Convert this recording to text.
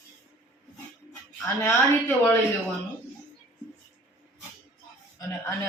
આને આ રીતે વાળી લેવાનું અને આને.